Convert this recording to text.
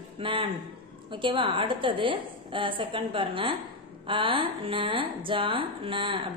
Man. ஓகேவா? அடுத்தது second பாருங்க. அ ந ஜ ந.